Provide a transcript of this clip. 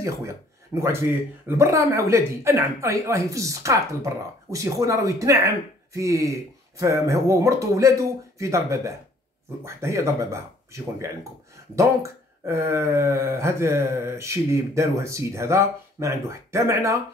يا خويا، نقعد في البرا مع ولادي. انعم راهي في الزقاق البرا، وسي خونا راه يتنعم في هو ومرته وولادو في دار باباه، وحتى هي دار باباها باش يكون في علمكم. Donc هذا الشيء اللي داروا هذا السيد هذا ما عنده حتى معنى.